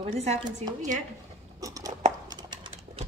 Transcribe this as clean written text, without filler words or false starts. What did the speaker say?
Open this up and see what we get.